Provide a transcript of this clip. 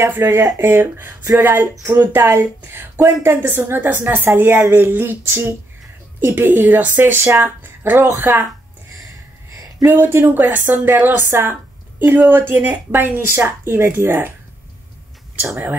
Floral, frutal. Cuenta entre sus notas una salida de lichi y grosella roja. Luego tiene un corazón de rosa y luego tiene vainilla y vetiver. Yo me voy